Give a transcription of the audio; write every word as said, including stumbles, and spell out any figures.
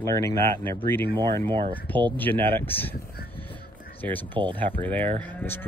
Learning that, and they're breeding more and more with polled genetics. There's a polled heifer there. This